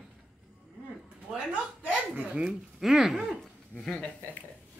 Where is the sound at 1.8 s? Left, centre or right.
Right.